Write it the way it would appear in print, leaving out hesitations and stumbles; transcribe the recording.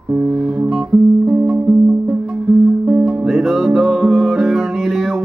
Little daughter nearly.